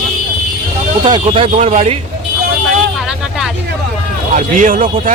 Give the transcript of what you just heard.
কোথায় কোথায় তোমার বাড়ি? আমার বাড়ি পাড়াকাটা আলিপুরদুয়ার। আর বিয়ে হলো কোথায়?